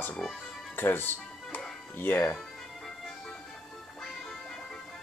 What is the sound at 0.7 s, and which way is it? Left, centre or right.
Music, left.